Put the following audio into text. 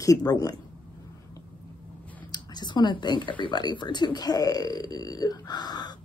Keep rolling. I just want to thank everybody for 2K.